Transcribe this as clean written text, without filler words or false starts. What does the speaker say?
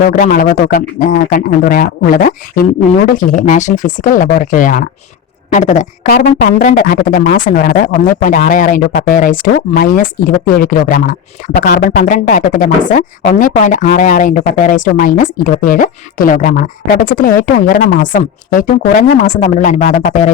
Kilogram അളവ് തൂക്കം എന്താ പറയുക ഉള്ളത് ന്യൂഡൽഹിയിലെ നാഷണൽ ഫിസിക്കൽ ലബോറട്ടറിയിലാണ്. അടുത്തത് കാർബൺ 12 ആറ്റത്തിന്റെ മാസ് എന്ന് പറയുന്നത് 1.66 × 10 raise to -27 kilogram ആണ്. അപ്പൊ carbon 12 ആറ്റത്തിന്റെ mass 1.66 × 10 raise to -27 kilogram ആണ്. പ്രപഞ്ചത്തിലെ ഏറ്റവും ഉയർന്ന മാസും ഏറ്റവും കുറഞ്ഞ മാസും തമ്മിലുള്ള അനുപാതം 10.